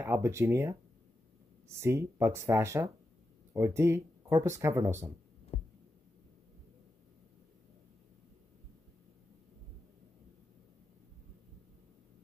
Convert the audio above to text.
Albuginea, C. Buck's fascia, or D. Corpus cavernosum.